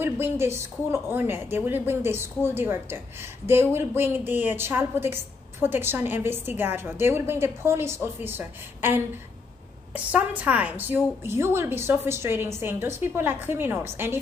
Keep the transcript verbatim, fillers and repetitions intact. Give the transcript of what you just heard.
Will bring the school owner, they will bring the school director, they will bring the child protect, protection investigator, they will bring the police officer. And sometimes you you will be so frustrating saying those people are criminals, and if